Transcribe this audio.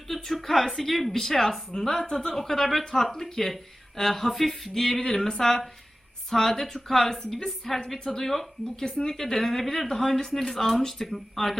Sütlü Türk kahvesi gibi bir şey aslında. Tadı o kadar böyle tatlı ki hafif diyebilirim. Mesela sade Türk kahvesi gibi sert bir tadı yok. Bu kesinlikle denenebilir. Daha öncesinde biz almıştık.